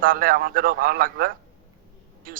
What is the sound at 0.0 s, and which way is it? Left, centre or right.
Speech, right.